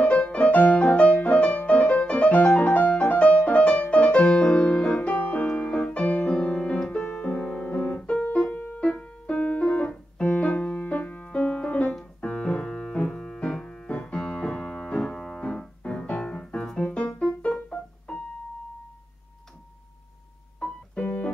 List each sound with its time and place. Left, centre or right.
0.0 s music: left
8.1 s piano: left
8.8 s keyboard: centre
10.1 s music: left
12.0 s piano: centre
14.0 s music: centre
15.1 s piano: centre
15.4 s music: centre
16.9 s piano: centre
20.6 s keyboard: left